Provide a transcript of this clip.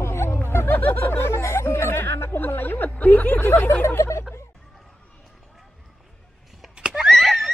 Kene anakku melayu wedi.